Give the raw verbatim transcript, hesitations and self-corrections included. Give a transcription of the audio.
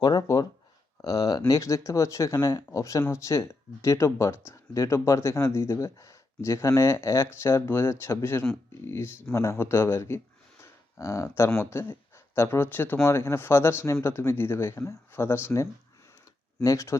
করার পর নেক্সট দেখতে পাচ্ছ এখানে অপশান হচ্ছে date of birth. Date of birth এখানে দিয়ে দেবে, যেখানে এক চার দু হাজার ছাব্বিশের মানে হতে হবে আর কি তার মধ্যে। তারপর হচ্ছে তোমার এখানে ফাদার্স নেমটা তুমি দিয়ে দেবে এখানে, father's name. Next.